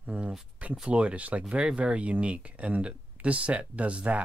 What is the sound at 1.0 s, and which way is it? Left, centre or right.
Speech, right.